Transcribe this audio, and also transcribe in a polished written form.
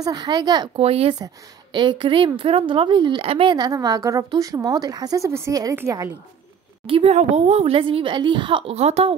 مثلا حاجة كويسة. كريم Fair and Lovely للأمانة أنا ما جربتوش المناطق الحساسة، بس هي قالت لي عليه. جيبي عبوة ولازم يبقى ليها غطا.